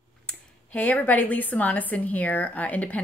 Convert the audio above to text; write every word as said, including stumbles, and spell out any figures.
Hey everybody, Lisa Monoson here, uh, independent.